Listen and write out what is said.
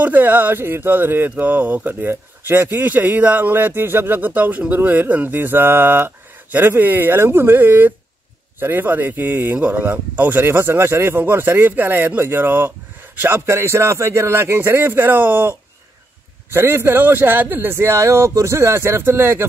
Shiirtooda reedka oo ka dhiye sheekii shahiida angleetii shaqshaqtaw shimbirweerantiisa sharifi alangumeed shariif adeekiin gorodan aw shariifa sanga shariifan gon shariif kaleed ma jiro. Shacab kale ishraaf jira, laakiin shariif kale oo shahaado la siyaayo kursigaas sharafta leeka.